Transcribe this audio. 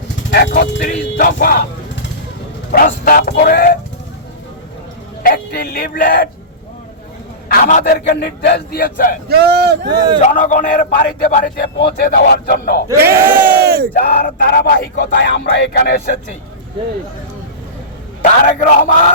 31 দফা প্রস্তাব করে একটি লিফলেট আমাদেরকে নির্দেশ দিয়েছে জনগণের বাড়িতে বাড়িতে পৌঁছে দেওয়ার জন্য, যার ধারাবাহিকতায় আমরা এখানে এসেছি। তারেক রহমান।